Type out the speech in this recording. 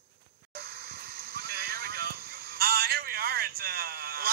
Okay, here we go. Here we are at.